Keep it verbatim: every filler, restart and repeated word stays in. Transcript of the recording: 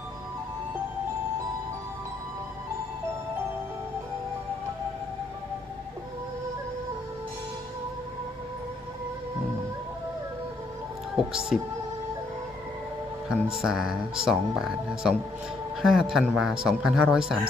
หกสิบ พรรษาสองบาทนะสอง ห้าธันวาสองพันห้าร้อยสาม